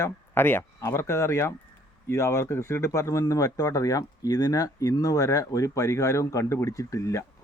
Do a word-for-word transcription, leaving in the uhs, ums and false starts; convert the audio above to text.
അറിയാം. അവർക്കതറിയാം. ഇത് അവർക്ക് കൃഷി ഡിപ്പാർട്ട്മെൻറ്റിന് വ്യക്തമായിട്ടറിയാം. ഇതിന് ഇന്ന് വരെ ഒരു പരിഹാരവും കണ്ടുപിടിച്ചിട്ടില്ല.